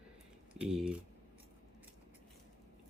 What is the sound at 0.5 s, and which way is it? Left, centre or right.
Speech, centre.